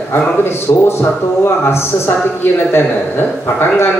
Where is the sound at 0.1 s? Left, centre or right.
Left.